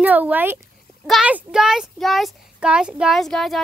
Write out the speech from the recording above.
No, right? Guys, guys, guys, guys, guys, guys, guys.